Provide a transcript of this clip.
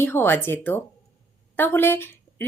হওয়া যেত, তাহলে।